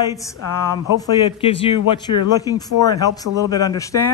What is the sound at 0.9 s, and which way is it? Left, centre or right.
Speech, centre.